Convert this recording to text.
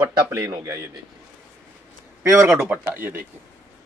दुपट्टा plane हो गया, ये देखिए प्योर का दुपट्टा, ये देखिए।